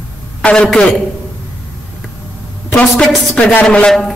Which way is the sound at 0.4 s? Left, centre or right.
Centre.